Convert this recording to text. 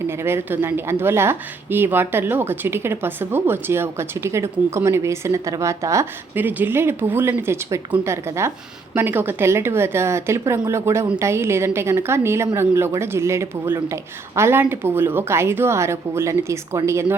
నెరవేరుతుందండి. అందువల్ల ఈ వాటర్లో ఒక చిటికెడు పసుపు, ఒక చిటికెడు కుంకుమని వేసిన తర్వాత మీరు జిల్లేడు పువ్వులను తెచ్చిపెట్టుకుంటారు కదా, మనకి ఒక తెల్లటి తెలుపు రంగులో కూడా ఉంటాయి, లేదంటే కనుక నీలం రంగులో కూడా జిల్లేడు పువ్వులు ఉంటాయి. అలాంటి పువ్వులు ఒక 5-6 పువ్వులని తీసుకోండి.